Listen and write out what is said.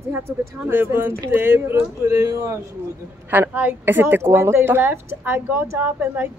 Sie hat so getan, als wenn sie tot Levantei e wäre. Procurei uma ajuda. Hän esitti When they kuollutta. Left, I got up and I